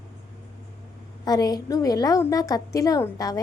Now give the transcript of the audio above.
అరే నువ్వు ఎలా ఉన్నా కత్తిలా ఉంటావే.